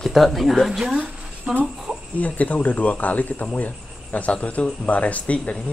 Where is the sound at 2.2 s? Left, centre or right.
Left.